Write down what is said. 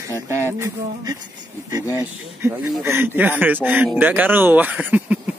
Tetet. Itu guys. Ya wis, ndak karuan.